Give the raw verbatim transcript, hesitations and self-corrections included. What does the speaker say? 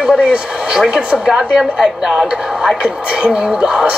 Everybody's drinking some goddamn eggnog. I continue the hustle.